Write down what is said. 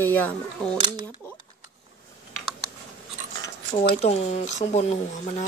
ยายามเอานี่ครับ เอาไว้ตรงข้างบนหัวมันนะ